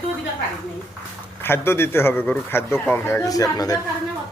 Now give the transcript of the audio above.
খাদ্য দিতে হবে, গরুর খাদ্য কম হয়ে গেছে আপনাদের।